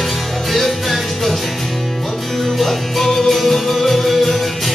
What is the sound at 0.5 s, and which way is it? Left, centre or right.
Music, centre.